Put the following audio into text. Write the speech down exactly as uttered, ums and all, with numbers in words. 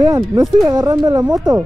Vean, no estoy agarrando la moto.